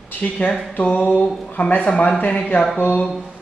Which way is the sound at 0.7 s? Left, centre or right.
Left.